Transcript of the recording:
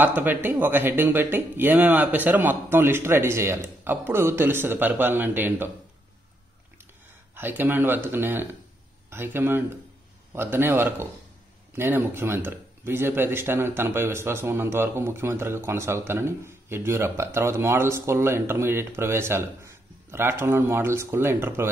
వార్త పెట్టి ఒక హెడ్డింగ్ పెట్టి ఏమేమి ఆపేశారో మొత్తం లిస్ట్ రెడీ చేయాలి. అప్పుడు తెలుస్తుంది పరిపాలన అంటే ఏంటో. హైకమాండ్ వద్దనే వరకు నేనే ముఖ్యమంత్రి. బీజేపీ అధిష్టానానికి తనపై విశ్వాసం ఉన్నంత వరకు ముఖ్యమంత్రిగా కొనసాగుతానని యడ్యూరప్ప. తర్వాత మోడల్ స్కూల్లో ఇంటర్మీడియట్ ప్రవేశాలు. రాష్ట్రంలోని మోడల్ స్కూల్లో ఇంటర్